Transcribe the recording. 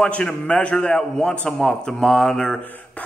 I want you to measure that once a month to monitor